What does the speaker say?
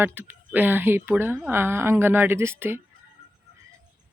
ही पुढं अंगणवाडी दिसते.